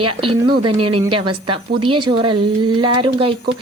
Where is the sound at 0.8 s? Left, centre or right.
Right.